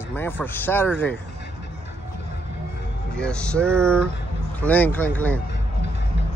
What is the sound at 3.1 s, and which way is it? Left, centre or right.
Speech, centre.